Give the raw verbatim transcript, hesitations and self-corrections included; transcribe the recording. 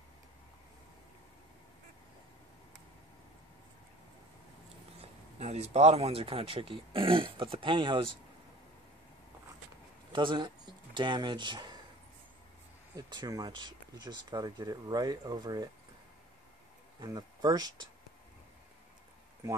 Now these bottom ones are kind of tricky, but the pantyhose doesn't damage it too much. You just gotta get it right over it. And the first one.